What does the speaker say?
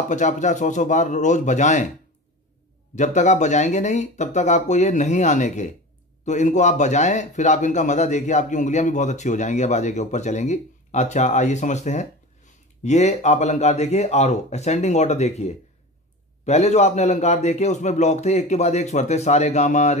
50-50 100-100 बार रोज बजाएं। जब तक आप बजाएंगे नहीं तब तक आपको ये नहीं आने के, तो इनको आप बजाएं, फिर आप इनका मज़ा देखिए, आपकी उंगलियां भी बहुत अच्छी हो जाएंगी, अब बाजे के ऊपर चलेंगी। अच्छा आइए समझते हैं। ये आप अलंकार देखिए, आरोह असेंडिंग ऑर्डर देखिए। पहले जो आपने अलंकार देखे उसमें ब्लॉक थे, एक के बाद एक स्वर थे, सारे गामा।